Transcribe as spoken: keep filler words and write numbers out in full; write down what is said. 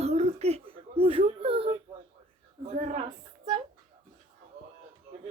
Руки. Можу. Здрасте.